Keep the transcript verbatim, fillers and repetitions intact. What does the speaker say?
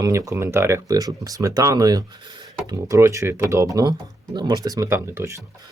Мені в коментарях пишуть сметаною, тому прочее і подобно. Ну, можете сметаною точно.